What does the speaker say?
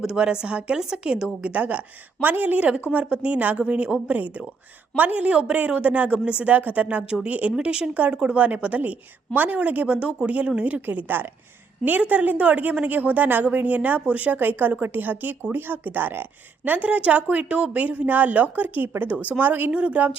ಬುಧವಾರ ಸಹ ಕೆಲಸಕ್ಕೆ ಎಂದು ಹೋಗಿದ್ದಾಗ ಮನೆಯಲ್ಲಿ ರವಿಕುಮಾರ್ ಪತ್ನಿ ನಾಗವೇಣಿ ಒಬ್ಬರೇ ಇದ್ರು. ಮನೆಯಲ್ಲಿ ಒಬ್ಬರೇ ಇರುವುದನ್ನು ಗಮನಿಸಿದ ಖತರ್ನಾಕ್ ಜೋಡಿ ಇನ್ವಿಟೇಷನ್ ಕಾರ್ಡ್ ಕೊಡುವ ನೆಪದಲ್ಲಿ ಮನೆಯೊಳಗೆ ಬಂದು ಕುಡಿಯಲು ನೀರು ಕೇಳಿದ್ದಾರೆ. ನೀರು ತರಲೆಂದು ಅಡುಗೆ ಮನೆಗೆ ಹೋದ ನಾಗವೇಣಿಯನ್ನ ಪುರುಷ ಕೈಕಾಲು ಕಟ್ಟಿ ಹಾಕಿ ಕೂಡಿ ಹಾಕಿದ್ದಾರೆ. ನಂತರ ಚಾಕು ಇಟ್ಟು ಬೀರುವಿನ ಲಾಕರ್ ಕೀ ಪಡೆದು ಸುಮಾರು 200 ಗ್ರಾಂ.